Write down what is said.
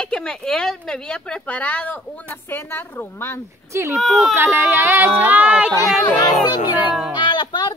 Que él me había preparado una cena romántica. Chilipuca le había hecho. Ay, qué lindo. A la par.